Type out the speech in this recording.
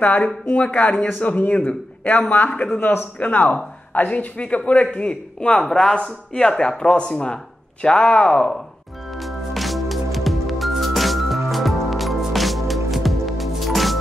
Uma carinha sorrindo. É a marca do nosso canal. A gente fica por aqui. Um abraço e até a próxima. Tchau!